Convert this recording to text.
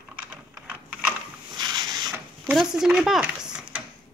What else is in your box?